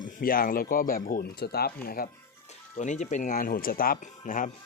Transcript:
ยางแล้วก็แบบหุ่นสตัฟนะครับ ตัวนี้จะเป็นงานหุ่นสตัฟนะครับ